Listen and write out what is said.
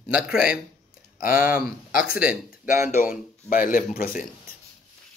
Not crime. Accident gone down by 11%.